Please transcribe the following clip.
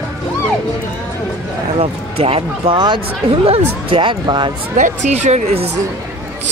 I love dad bods. Who loves dad bods? That t-shirt is